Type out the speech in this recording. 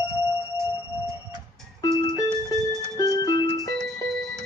(no speech)